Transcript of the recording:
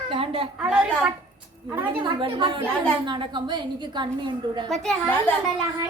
വേണ്ട. അവിടെ ഒരു അവിടെ മറ്റേ വട്ട് വെള്ളം എടുത്തോണ്ട് നടക്കുമ്പോ എനിക്ക് കണ്ണ് കണ്ടൂടാ. മറ്റേ ഹണി ഉണ്ടല്ലോ, ഹണി.